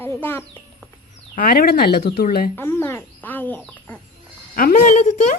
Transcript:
ആരവിടെ നല്ല തുത്തുള്ളേ? അമ്മ നല്ല തുത്തു.